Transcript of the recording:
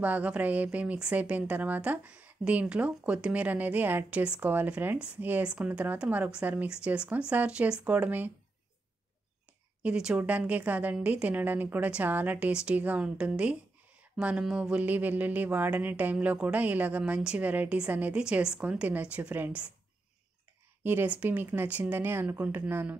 బాగా ఫ్రై అయిపోయి మిక్స్ అయిపోయిన తర్వాత దీంట్లో కొత్తిమీర అనేది యాడ్ చేసుకోవాలి ఫ్రెండ్స్. వేసుకున్న తర్వాత మరొకసారి మిక్స్ చేసుకొని సర్వ్ చేసుకోవడమే. ఇది చూడడానికే కాదండి, తినడానికి కూడా చాలా టేస్టీగా ఉంటుంది. మనము ఉల్లి వెల్లుల్లి వాడని టైంలో కూడా ఇలాగ మంచి వెరైటీస్ అనేది చేసుకొని తినచ్చు ఫ్రెండ్స్. ఈ రెసిపీ మీకు నచ్చిందని అనుకుంటున్నాను.